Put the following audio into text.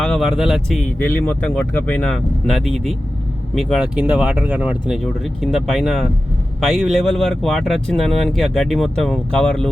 బాగా వరదలు వచ్చి ఢిల్లీ మొత్తం కొట్టుకపోయిన నది ఇది. మీకు ఆడ కింద వాటర్ కనబడుతున్నాయి చూడుర్రి. కింద పైన పై లెవెల్ వరకు వాటర్ వచ్చింది అన్నదానికి ఆ గడ్డి మొత్తం కవర్లు.